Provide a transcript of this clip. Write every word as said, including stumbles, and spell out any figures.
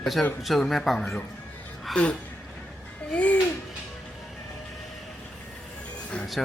ช่วยช่วยคุณแม่เป่าหน่อยลูก อ่าช่วย